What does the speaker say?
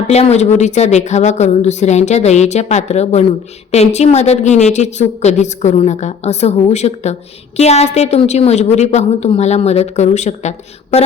आपल्या मजबुरीचा देखावा करून दुसऱ्यांच्या दयेच्या पात्र बनून त्यांची मदत घेण्याची चूक कधीच करू नका. असं होऊ शकतं की आज ते तुमची मजबुरी पाहून तुम्हाला मदत करू शकतात.